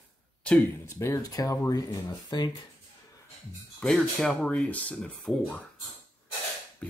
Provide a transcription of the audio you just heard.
Two units, Bayard's Cavalry, and I think Bayard's Cavalry is sitting at 4.